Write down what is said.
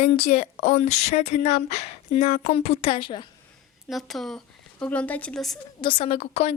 Będzie on szedł nam na komputerze. No to oglądajcie do samego końca.